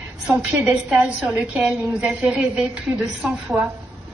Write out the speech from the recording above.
Son piédestal sur lequel il nous a fait rêver plus de 100 fois.